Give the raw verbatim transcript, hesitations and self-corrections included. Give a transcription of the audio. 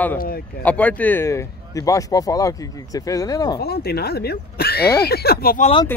Ai, A parte de baixo, pode falar o que, que você fez ali, não? Pode falar, não tem nada mesmo. Hã? Pode falar, não tem.